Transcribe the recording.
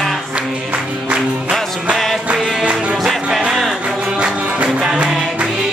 Nosso mestre nos esperando, muita alegria.